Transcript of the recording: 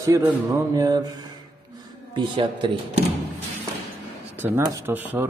Квартира номер 53. Цена 140.